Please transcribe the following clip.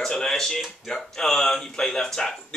Till last year. Yep. He played left tackle.